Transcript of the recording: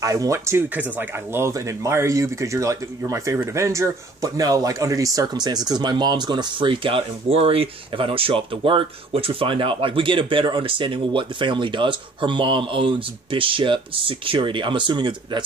I want to, because it's like, I love and admire you because you're my favorite Avenger, but no, like under these circumstances, because my mom's going to freak out and worry if I don't show up to work, which we find out, like, we get a better understanding of what the family does. Her mom owns Bishop Security. I'm assuming that's